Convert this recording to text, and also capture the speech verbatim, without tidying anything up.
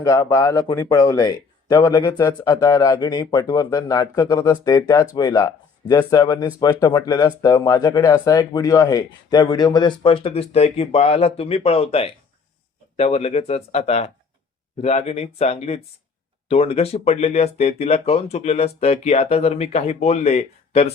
बाळाला कोणी पळवलंय? त्यावर लगेचच आता रागिणी पटवर्धन नाटकं करत असते. त्याच वेळेला जज साहेबांनी स्पष्ट म्हटलेलं असतं, माझ्याकडे असा एक व्हिडिओ आहे, त्या व्हिडिओमध्ये स्पष्ट दिसतंय की बाळाला तुम्ही पळवताय. त्यावर लगेचच आता रागिणी चांगलीच तोंडघशी पडलेली असते. तिला कळून चुकलेलं असतं की आता जर मी काही बोलले तर.